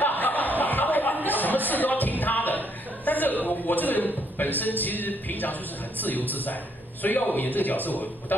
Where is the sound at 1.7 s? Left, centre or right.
Left.